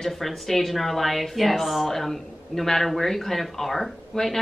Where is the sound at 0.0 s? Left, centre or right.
Centre.